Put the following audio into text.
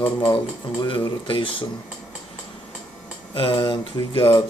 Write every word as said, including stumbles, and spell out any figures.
Normal rotation, and we got.